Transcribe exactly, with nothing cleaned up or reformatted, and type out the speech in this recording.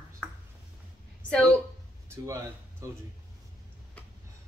So Too wide. Told you.